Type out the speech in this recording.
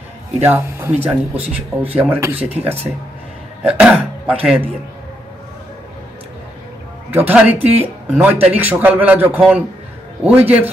এটা আমি জানি। ওসি আমার কইছে ঠিক আছে, পাঠাইয়া দিয়েন। যথারীতি 9 তারিখ সকালবেলা যখন ওই যে